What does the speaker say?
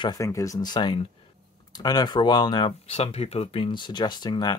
I think is insane. I know for a while now some people have been suggesting that